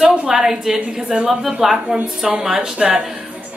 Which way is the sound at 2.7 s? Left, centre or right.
Right.